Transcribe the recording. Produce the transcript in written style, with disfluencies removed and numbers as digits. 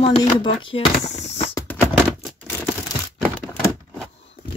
Allemaal lege bakjes.